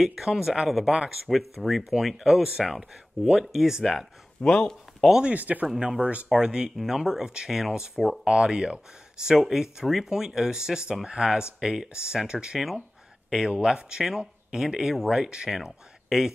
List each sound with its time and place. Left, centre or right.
0.0 s speech: centre
4.4 s speech: centre
5.2 s speech: right
5.8 s speech: centre
12.5 s speech: centre
13.5 s speech: centre
15.5 s speech: centre